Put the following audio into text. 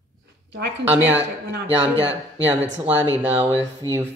So I can taste it when I'm chewing. Yeah, but let me know if you